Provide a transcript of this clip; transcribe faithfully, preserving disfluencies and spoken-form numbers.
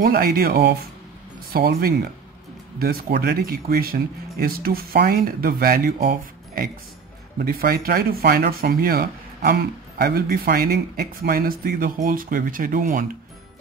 Whole idea of solving this quadratic equation is to find the value of x. But if I try to find out from here, I'm, I will be finding x minus three the whole square, which I don't want.